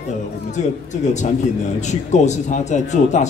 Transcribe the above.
我们这个产品呢，去构思它在做大。